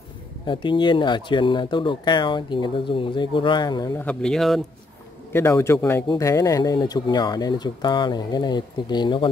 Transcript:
Tuy nhiên ở truyền tốc độ cao thì người ta dùng dây curoa nó hợp lý hơn. Cái đầu trục này cũng thế này, đây là trục nhỏ, đây là trục to này, cái này thì nó còn.